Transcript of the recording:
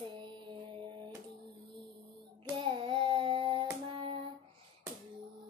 രി ഗ മ.